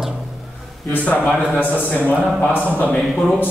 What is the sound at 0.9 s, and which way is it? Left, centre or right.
A man's voice, left.